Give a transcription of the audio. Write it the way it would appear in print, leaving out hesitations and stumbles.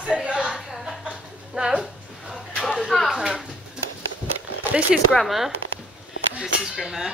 No? This is Grandma. This is Grandma.